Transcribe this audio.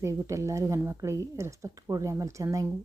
ದಯವಿಟ್ಟು ಎಲ್ಲರೂ ಹೆಣ್ಮಕ್ಳಿಗೆ ರೆಸ್ಪೆಕ್ಟ್ ಕೊಡಿರಿ. ಆಮೇಲೆ ಚೆಂದಾಗಿ.